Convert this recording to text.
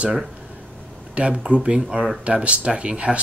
Tab grouping or tab stacking has